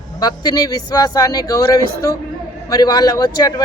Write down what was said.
భక్తిని విశ్వాసాన్ని గౌరవిస్తూ మరి వాళ్ళ వచ్చేటువంటి.